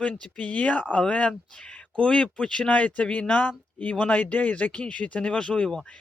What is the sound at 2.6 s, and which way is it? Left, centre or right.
Speech, left.